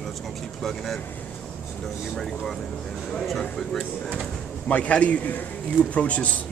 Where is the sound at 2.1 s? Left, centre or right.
Centre.